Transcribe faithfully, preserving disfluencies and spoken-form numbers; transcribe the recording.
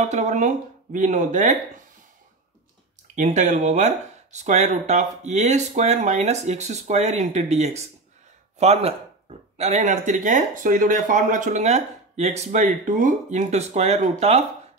ஞாபகத்தில் வரணும்? We know that integral over square root of a square minus x square into dx. Formula நிறைய நடத்திருக்கேன். So இதோடைய formula சொல்லுங்க. X by two into square root of.